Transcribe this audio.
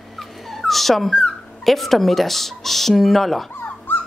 Som eftermiddagssnoller.